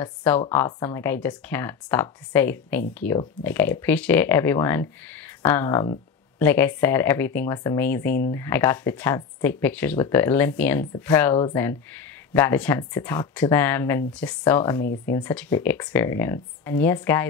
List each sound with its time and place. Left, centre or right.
0.0 s speech: centre